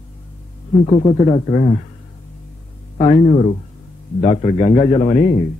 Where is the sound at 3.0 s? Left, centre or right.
Left.